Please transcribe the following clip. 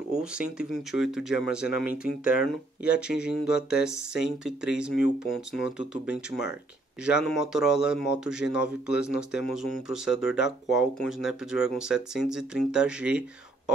Ou 128 de armazenamento interno e atingindo até 103 mil pontos no AnTuTu Benchmark. Já no Motorola Moto G9 Plus nós temos um processador da Qualcomm Snapdragon 730G.